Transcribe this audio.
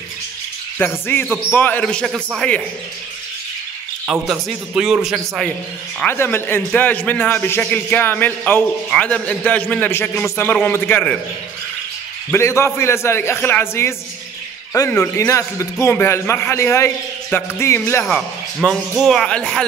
تغذية الطائر بشكل صحيح أو تغذية الطيور بشكل صحيح، عدم الإنتاج منها بشكل كامل أو عدم الإنتاج منها بشكل مستمر ومتكرر. بالإضافة إلى ذلك أخي العزيز، أنه الإناث اللي بتكون بهالمرحلة هاي تقديم لها منقوع الحلبة.